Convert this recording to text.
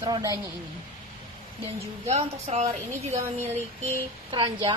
Rodanya ini. Dan juga untuk stroller ini juga memiliki keranjang.